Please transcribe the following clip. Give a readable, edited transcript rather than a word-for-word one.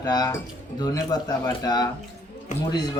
বাটা, ধনে পাতা বাটা, মরিচ।